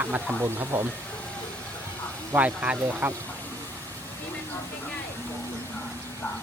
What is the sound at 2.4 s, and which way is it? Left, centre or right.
Speech, right.